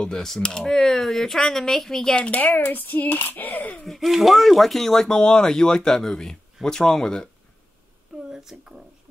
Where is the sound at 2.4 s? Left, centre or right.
Left.